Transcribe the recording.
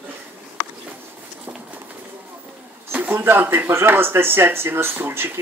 Секунданты, пожалуйста, сядьте на стульчики.